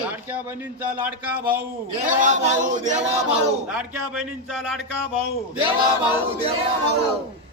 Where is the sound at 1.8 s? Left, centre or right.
Right.